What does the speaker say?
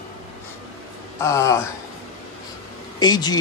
AG.